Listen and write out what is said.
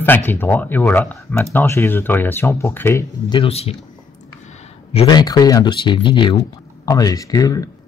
Je fais un clic droit et voilà, maintenant j'ai les autorisations pour créer des dossiers. Je vais créer un dossier vidéo en majuscule.